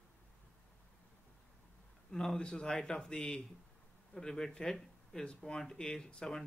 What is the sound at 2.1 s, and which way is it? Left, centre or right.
Speech, centre.